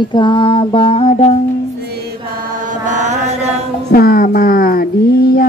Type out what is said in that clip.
Sikkhāpadaṃ samādiyāmi.